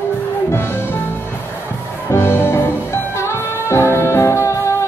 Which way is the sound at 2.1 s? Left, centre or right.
Left.